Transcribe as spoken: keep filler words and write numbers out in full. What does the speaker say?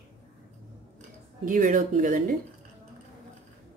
గీ వేడవుతుంది కదండి.